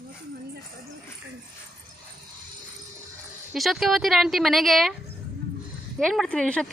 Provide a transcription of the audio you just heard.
ಇಷ್ಟೊತ್ತಿಗೆ ಹೋಗ್ತೀರಾ ಆಂಟಿ ಮನೆಗೆ? ಏನು ಮಾಡ್ತೀರಾ ಇಷ್ಟೊತ್ತಿಗೆ?